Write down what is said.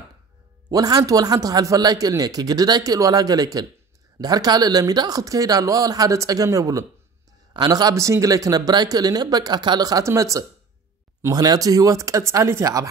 ወላ ሓንቲ ወላ ሓንቲ ክሓልፈላ ኣይክእልን እየ፣ ክግድድ ኣይክእል ዋላ ገለ ኣይክእል። ድሕር ካልእ ለሚዳ ክትከይድ ኣለዋ፣ ወላ ሓደ ፀገም የብሉን። ኣነ ከዓ ብ single ለይ ክነብር ኣይክእልን እየ፣ በቃ ካልእ ከዓ ትመፅእ። ምክንያቱ ሂወት ቀፃሊት እያ። ኣብ።